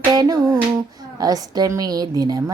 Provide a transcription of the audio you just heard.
అష్టమి దినమ.